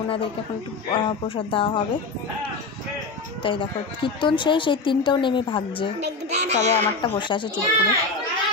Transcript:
ওনাদেরকে এখন একটু প্রসাদ দেওয়া হবে। তাই দেখো কীর্তন শেষ, সেই তিনটাও নেমে ভাগছে, তবে আমারটা বসে আছে চুপ করে।